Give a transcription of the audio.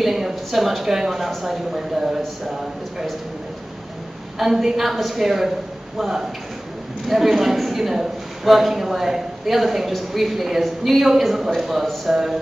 Feeling of so much going on outside your window is very stimulating. And the atmosphere of work. Everyone's, you know, working away. The other thing, just briefly, is New York isn't what it was, so.